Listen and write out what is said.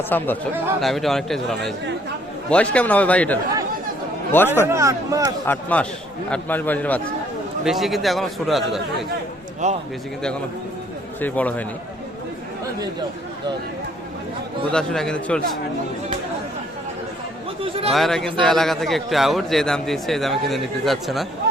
আসাম দর্শক, নাভিটা অনেকটাই ঝোলানো হয়েছে। বয়স কেমন হবে ভাই এটার? বয়স কত? 8 মাস। 8 মাস বয়সের বাচ্চা। বেশি কিন্তু এখনো ছোটো আছে দর্শক, এই যে। বেশি কিন্তু এখনো সেই বড় হয়নি। বোঝাশোনা কিন্তু চলছে। ভাইরা কিন্তু এলাকা থেকে একটু আউট, যে দাম দিচ্ছে এই দামে কিন্তু নিতে চাচ্ছে না।